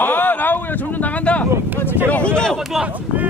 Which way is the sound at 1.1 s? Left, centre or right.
Left.